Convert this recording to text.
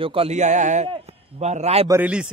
जो कल ही आया है राय बरेली से।